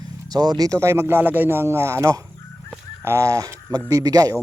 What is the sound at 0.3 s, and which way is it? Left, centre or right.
Speech, right.